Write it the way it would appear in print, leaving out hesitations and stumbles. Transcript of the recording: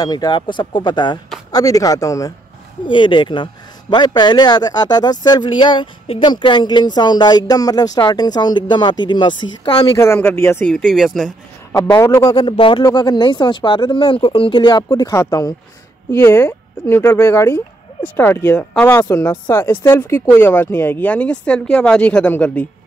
Metre आपको सबको पता है, अभी दिखाता हूँ मैं, ये देखना भाई। पहले आता था सेल्फ लिया एकदम क्रैंकलिंग साउंड आई, एकदम मतलब स्टार्टिंग साउंड एकदम आती थी मस्त, काम ही ख़त्म कर दिया TVS ने। अब बहुत लोग अगर नहीं समझ पा रहे तो मैं उनके लिए आपको दिखाता हूँ। ये न्यूट्रल पे गाड़ी स्टार्ट किया, आवाज़ सुनना, सेल्फ की कोई आवाज़ नहीं आएगी, यानी कि सेल्फ की आवाज़ ही ख़त्म कर दी।